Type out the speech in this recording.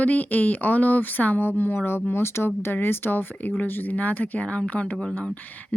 যদি এই all of, some of, more of, most of, the rest of এগুলো যদি না থাকে আর আনকাউন্টেবল নাউন।